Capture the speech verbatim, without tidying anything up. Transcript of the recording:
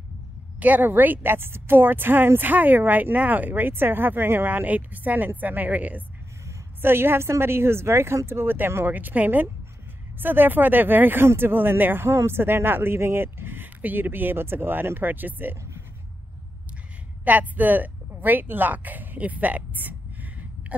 get a rate that's four times higher right now. Rates are hovering around eight percent in some areas. So you have somebody who's very comfortable with their mortgage payment. So therefore, they're very comfortable in their home, so they're not leaving it for you to be able to go out and purchase it. That's the rate lock effect.